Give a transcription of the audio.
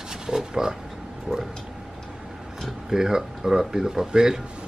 Opa, bueno. Pega rápido papel.